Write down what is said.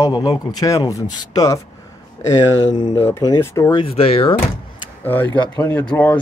All the local channels and stuff, and plenty of storage there. You got plenty of drawers.